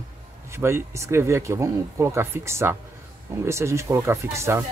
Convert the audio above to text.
A gente vai escrever aqui, ó, vamos colocar fixar. Vamos ver se a gente colocar fixar.